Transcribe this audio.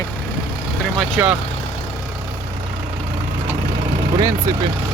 Тримачах. В принципі,